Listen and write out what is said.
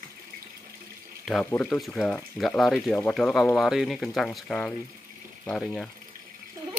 Dapur itu juga nggak lari dia, padahal kalau lari ini kencang sekali larinya.